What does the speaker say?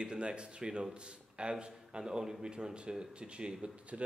The next three notes out and only return to G. But today.